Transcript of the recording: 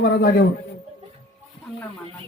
बरा जागेवर.